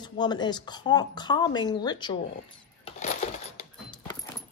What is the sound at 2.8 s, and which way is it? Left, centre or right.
Coin, left.